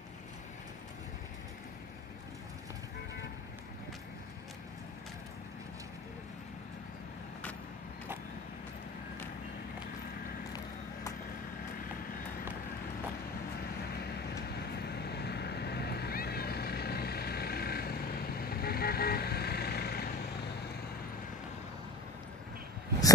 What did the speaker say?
(no speech)